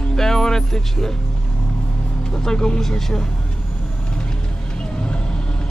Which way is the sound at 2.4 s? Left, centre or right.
Centre.